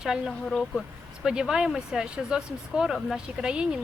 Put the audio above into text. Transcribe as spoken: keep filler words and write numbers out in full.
Навчального року. Сподіваємося, що зовсім скоро в нашій країні.